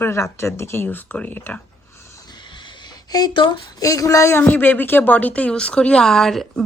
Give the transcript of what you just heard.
করে রাত্রের দিকে ইউজ করি এটা। এই তো এইগুলাই আমি বেবিকে বডিতে ইউজ করি। আর